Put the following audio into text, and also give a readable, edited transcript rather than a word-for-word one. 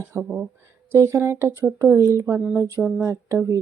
দেখাবো। তো এখানে একটা ছোট্ট রিল বানানোর জন্য একটা।